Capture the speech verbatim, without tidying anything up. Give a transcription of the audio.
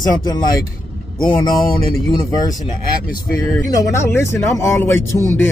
Something like going on in the universe, in the atmosphere. You know, when I listen, I'm all the way tuned in.